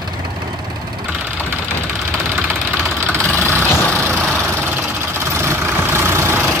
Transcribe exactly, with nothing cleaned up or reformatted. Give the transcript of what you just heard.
(no speech)